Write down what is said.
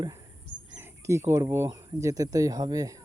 কি করব, যেতে তোই হবে।